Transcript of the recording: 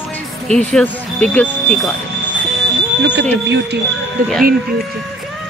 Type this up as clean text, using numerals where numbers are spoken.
Asia's biggest tea garden. Look at the beauty, the green beauty.